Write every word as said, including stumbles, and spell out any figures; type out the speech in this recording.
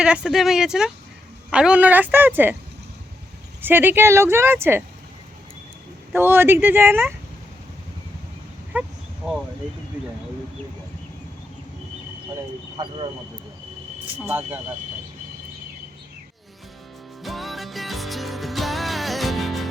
রাস্তা দিয়ে আমি গেছিলাম, আরো অন্য রাস্তা আছে, সেদিকে লোকজন আছে, তো ও ওদিক দিয়ে যায় না? ও এই দিক দিয়ে যায়, ওই দিক দিয়ে যায়, মানে খাটুরার মধ্যে দিয়ে রাস্তা রাস্তায়। Wanna dance to the light.